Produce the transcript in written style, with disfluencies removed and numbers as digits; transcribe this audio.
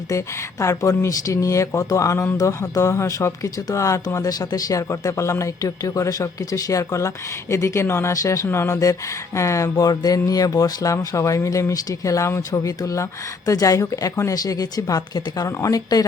তারপর মিষ্টি নিয়ে কত আনন্দ। তো সব কিছু তো আর তোমাদের সাথে শেয়ার করতে পারলাম না, একটু একটু করে সব কিছু শেয়ার করলাম। এদিকে ননাসের ননদের বরদের নিয়ে বসলাম, সবাই মিলে মিষ্টি খেলাম, ছবি তুললাম। তো যাই হোক, এখন এসে গেছি ভাত খেতে, কারণ অনেকটাই।